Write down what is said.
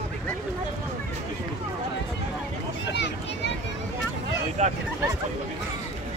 No i tak, kurwa, spadła.